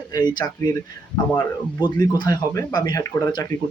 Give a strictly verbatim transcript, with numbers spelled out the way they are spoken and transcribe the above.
এই চাকরির আমার বদলি কোথায় হবে বা আমি হেডকোয়ার্টারে চাকরি।